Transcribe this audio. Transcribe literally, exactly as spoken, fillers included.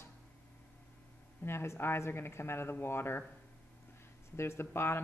And now his eyes are gonna come out of the water. So there's the bottom.